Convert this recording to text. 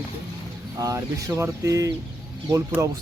আর বিশ্বভারতী বোলপুর অবস্থিত।